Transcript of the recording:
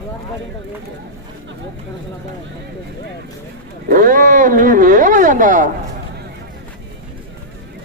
ఏ మీరేమయ్యన్నా?